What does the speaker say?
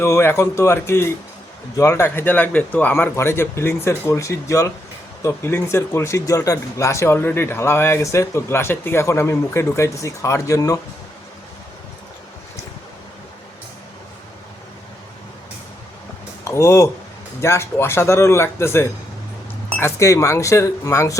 তো এখন তো আর কি জলটা খাইতে লাগবে। তো আমার ঘরে যে ফিলিংসের কলসির জল, তো ফিলিংসের কলসির জলটা গ্লাসে অলরেডি ঢালা হয়ে গেছে। তো গ্লাসের থেকে এখন আমি মুখে ঢুকাইতেছি খাওয়ার জন্য। ও জাস্ট অসাধারণ লাগতেছে। আজকে এই মাংস।